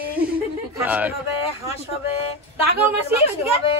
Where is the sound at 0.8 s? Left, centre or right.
Centre.